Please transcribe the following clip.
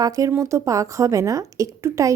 পাকের মতো পাক হবে না, একটু টাইট।